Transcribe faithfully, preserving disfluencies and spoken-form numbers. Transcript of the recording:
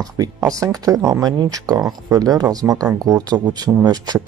Ասենք թե ամեն ինչ կանխվել է, ռազմական գործողություններ չկան։